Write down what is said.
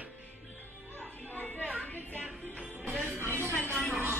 对，这家，这长度还刚好。